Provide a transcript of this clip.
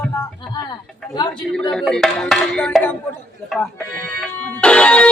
கவனிச்சுட்டு போடா. எப்பா.